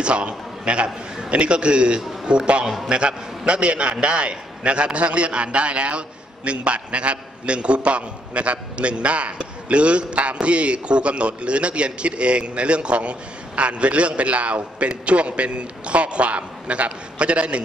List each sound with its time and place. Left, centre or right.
0.0 s a man's voice: right